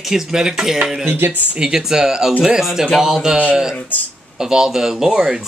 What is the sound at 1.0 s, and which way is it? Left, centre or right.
Speech, right.